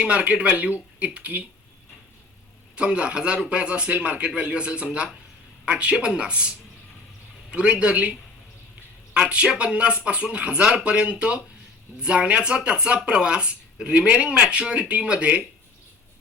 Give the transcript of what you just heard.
Market value इतकी, समजा 1000 रुपयाचा असेल, मार्केट व्हॅल्यू असेल समजा 850 गृहीत धरली. 850 पासून 1000 पर्यंत जाण्याचा त्याचा प्रवास रिमेनिंग मॅच्युरिटीमध्ये.